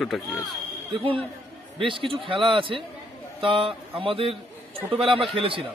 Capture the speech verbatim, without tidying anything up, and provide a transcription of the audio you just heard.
ওটা কি আছে? দেখুন, বেশ কিছু খেলা আছে, তা আমাদের ছোটবেলা আমরা খেলেছিলাম।